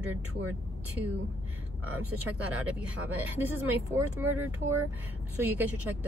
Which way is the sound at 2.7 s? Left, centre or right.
Centre.